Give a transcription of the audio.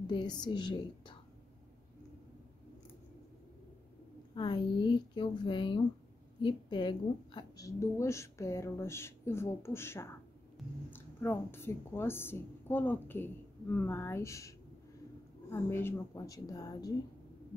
Desse jeito. Aí que eu venho e pego as duas pérolas e vou puxar. Pronto, ficou assim. Coloquei mais a mesma quantidade.